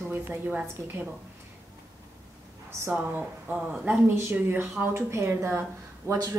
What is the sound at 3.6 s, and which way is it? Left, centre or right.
A woman's voice, centre.